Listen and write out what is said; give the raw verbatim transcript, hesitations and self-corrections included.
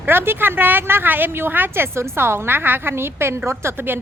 เริ่มที่คันแรกนะคะ MU ห้าเจ็ดศูนย์สอง นะคะ คันนี้เป็นรถจดทะเบียน